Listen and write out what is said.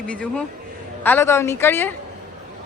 બીજું હું, હાલો તો હવે નીકળીએ.